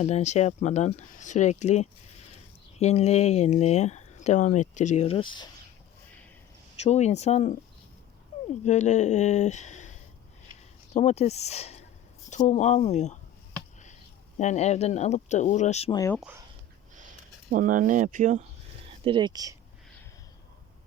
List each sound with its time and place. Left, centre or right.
0.0 s speech: left
6.7 s speech: left
8.6 s speech: left
10.9 s speech: left
14.3 s speech: left
17.5 s speech: right
19.0 s speech: centre